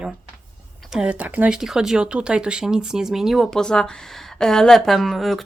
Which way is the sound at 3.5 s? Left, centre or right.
Centre.